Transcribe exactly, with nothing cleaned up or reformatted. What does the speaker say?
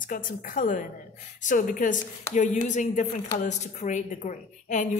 It's got some color in it. So because you're using different colors to create the gray, and you